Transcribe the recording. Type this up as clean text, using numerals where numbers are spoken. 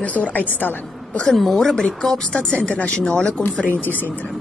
Dinosaur uitstalling begin môre by die Kaapstadse Internasionale Konferensiesentrum.